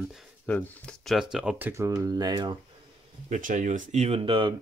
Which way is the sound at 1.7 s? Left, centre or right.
Right.